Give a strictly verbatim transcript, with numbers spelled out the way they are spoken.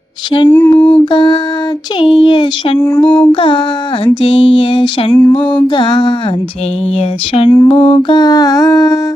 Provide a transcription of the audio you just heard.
Shanmuga Jaya Shanmuga Jaya Shanmuga Jaya Shanmuga.